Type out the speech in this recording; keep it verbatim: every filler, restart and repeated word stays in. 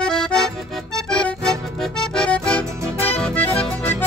(no speech)